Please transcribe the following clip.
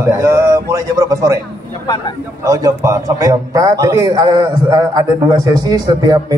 Ya, mulai jam berapa sore? Jam 4. Oh, jam 4 sampai jam 4. Jadi ada dua sesi setiap.